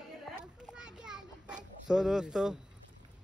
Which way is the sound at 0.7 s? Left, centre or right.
Centre.